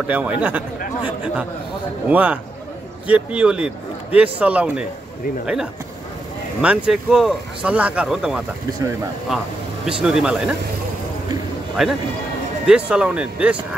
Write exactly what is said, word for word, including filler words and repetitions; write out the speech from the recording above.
पट्याउँ होइन। उहाँ केपी ओली देश चलाउने होइन मान्छेको सल्लाहकार हो नि त उहाँ त, विष्णु रिमाल। अँ विष्णु रिमाल होइन होइन देश चलाउने देश।